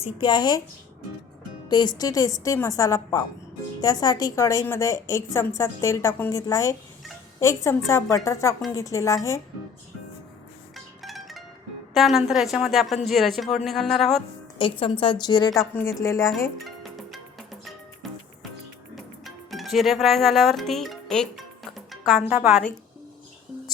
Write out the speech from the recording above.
Recipe आहे tasty tasty मसाला पाव. त्यासाठी कढईमध्ये 1 चमचा तेल टाकून घेतला आहे, 1 चमचा बटर टाकून घेतलेला आहे. त्यानंतर याच्यामध्ये आपण जिऱ्याची फोडणी घालणार आहोत. 1 चमचा जिरे टाकून घेतलेले आहे. जिरे फ्राय झाल्यावरती एक कांदा बारीक.